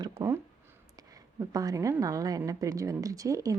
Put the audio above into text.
இருக்கும். இப்போ பாருங்கள், நல்லா எண்ணெய் பிரிஞ்சு வந்துருச்சு.